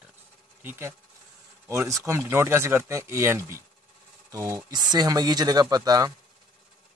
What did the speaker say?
ठीक है। और इसको हम डिनोट कैसे करते हैं, A and B. तो इससे हमें ये चलेगा पता।